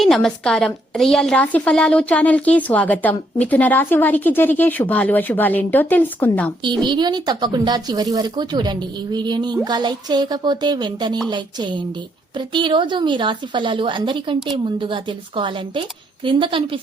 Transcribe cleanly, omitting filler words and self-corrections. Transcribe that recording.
నమస్కారం. రియల్ రాశి ఫలాలు ఛానల్ కి స్వాగతం. మిథున రాశి వారికి జరిగే శుభాలు అశుభాలేంటో తెలుసుకుందాం. ఈ వీడియోని తప్పకుండా చివరి వరకు చూడండి. ఈ వీడియోని ఇంకా లైక్ చేయకపోతే వెంటనే లైక్ చేయండి. ప్రతిరోజు మీ రాశి ఫలాలు అందరికంటే ముందుగా తెలుసుకోవాలంటే క్రింద కనిపిస్తున్న